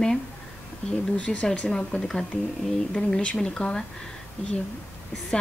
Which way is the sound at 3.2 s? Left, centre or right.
Centre.